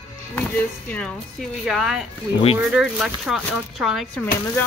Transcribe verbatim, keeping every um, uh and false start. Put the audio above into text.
We just, you know, see what we got. We, we ordered electro electronics from Amazon.